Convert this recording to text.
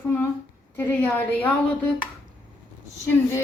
Bunu tereyağıyla yağladık. Şimdi.